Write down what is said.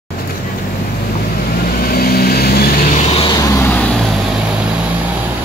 (no speech)